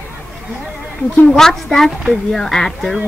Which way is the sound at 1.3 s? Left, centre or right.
Centre.